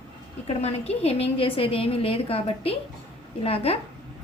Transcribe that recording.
ఇక్కడ మనకి హెమ్మింగ్ చేసేది ఏమీ లేదు కాబట్టి ఇలాగా.